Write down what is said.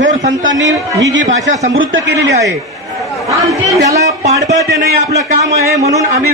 थोर संतांनी ही जी भाषा समृद्ध केलेली आहे त्याला पाठबळ देणं हे आपलं काम आहे. म्हणून आम्ही.